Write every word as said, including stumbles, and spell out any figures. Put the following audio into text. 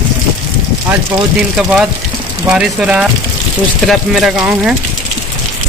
आज बहुत दिन के बाद बारिश हो रहा है। उस तरफ मेरा गांव है।